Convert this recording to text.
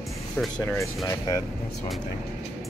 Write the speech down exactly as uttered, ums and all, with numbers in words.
First generation iPad, that's one thing.